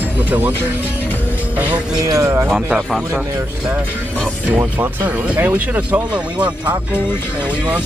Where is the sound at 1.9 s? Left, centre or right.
Right.